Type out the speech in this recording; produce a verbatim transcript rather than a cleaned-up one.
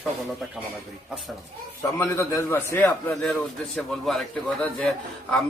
সফলতা কামনা করি। আসসালাম। সম্মানিত দেশবাসী, আপনাদের উদ্দেশ্যে বলবো আরেকটি কথা যে।